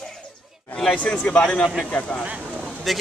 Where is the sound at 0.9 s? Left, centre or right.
Left.